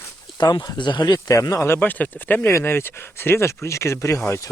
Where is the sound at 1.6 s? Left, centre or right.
Left.